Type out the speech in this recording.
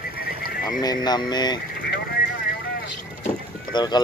අම්මේ එන්න අම්මේ. හතර.